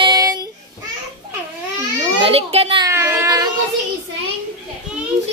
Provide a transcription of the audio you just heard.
Balik ka na! Kasi Iseng.